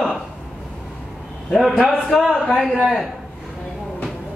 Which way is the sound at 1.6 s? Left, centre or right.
Centre.